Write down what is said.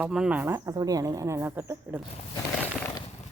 മണ്ണാണ്, അതുകൂടിയാണ് ഞാൻ അതിനകത്തോട്ട് ഇടുന്നത്.